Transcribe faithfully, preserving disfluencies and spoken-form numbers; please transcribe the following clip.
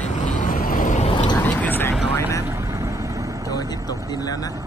อันนี้คือแสงน้อยนะ ดวงอาทิตย์ตกดินแล้วนะ